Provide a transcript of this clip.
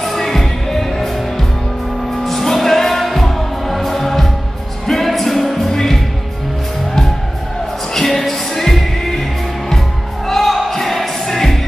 See it. Just what that woman's been to me. So can't you see? Oh, can't you see?